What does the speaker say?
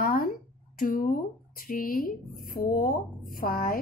1 2 3 4 5।